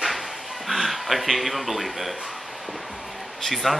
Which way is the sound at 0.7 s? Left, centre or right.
Centre.